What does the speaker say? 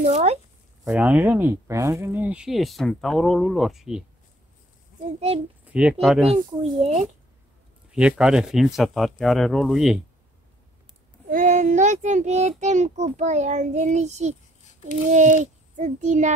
Noi? Păianjenii și ei sunt, au rolul lor și ei. Suntem prieteni cu ei? Fiecare ființă, tate, are rolul ei. Noi suntem prieteni cu păianjenii și ei sunt din